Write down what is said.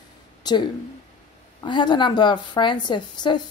Too. I have a number of friends so